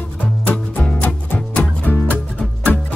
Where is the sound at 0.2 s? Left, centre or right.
Left.